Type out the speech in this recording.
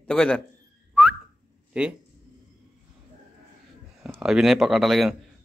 देखो इधर, ठीक, अभी नहीं पकड़ा लेकिन।